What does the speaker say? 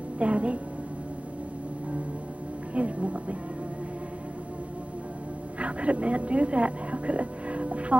Daddy, he didn't want me. How could a man do that? How could a